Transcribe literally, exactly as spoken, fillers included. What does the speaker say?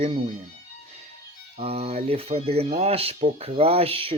Дренуємо. А лімфодренаж покращує.